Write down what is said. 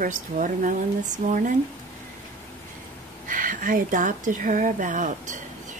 First watermelon this morning. I adopted her about